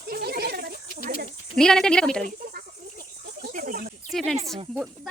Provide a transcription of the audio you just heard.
ನೀರನ್ನ ನೀರ ಕಮ್ಮಿ. See friends.